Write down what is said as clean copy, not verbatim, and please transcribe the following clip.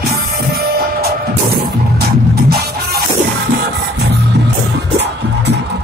(no speech)